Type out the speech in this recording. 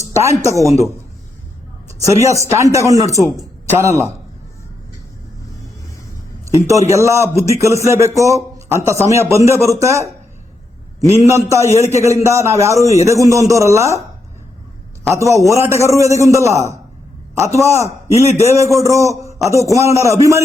Stand ತಗೋ, ಒಂದು ಸರಿಯಾದ ಸ್ಟ್ಯಾಂಡ್ ತಗೊಂಡು ನಡ್ಸು ಚಾನಲ್ನ. ಇಂಥವ್ರಿಗೆಲ್ಲ ಬುದ್ಧಿ ಕಲಿಸ್ಲೇಬೇಕು ಅಂತ ಸಮಯ ಬಂದೇ ಬರುತ್ತೆ. ನಿನ್ನಂಥ ಹೇಳಿಕೆಗಳಿಂದ ನಾವ್ಯಾರು ಎದೆಗುಂದು ಅಂತವ್ರಲ್ಲ, ಅಥವಾ ಹೋರಾಟಗಾರರು ಎದೆಗುಂದಲ್ಲ, ಅಥವಾ ಇಲ್ಲಿ ದೇವೇಗೌಡರು ಅಥವಾ ಕುಮಾರಣ್ಣರ ಅಭಿಮಾನಿ.